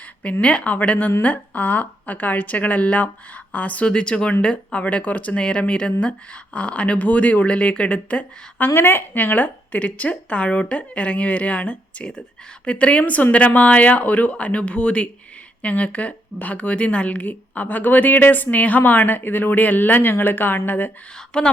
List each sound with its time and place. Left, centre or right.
0.4 s a woman's voice: left
3.8 s speech: centre
8.7 s a woman's voice: left
21.3 s speech: centre